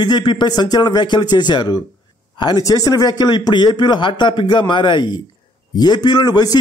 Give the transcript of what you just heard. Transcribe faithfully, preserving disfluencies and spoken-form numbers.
బీజేపీపై సంచలన వ్యాఖ్యలు చేశారు. ఆయన చేసిన వ్యాఖ్యలు ఇప్పుడు ఏపీలో హాట్ టాపిక్ గా మారాయి. ఏపీలోని వైసీపీ.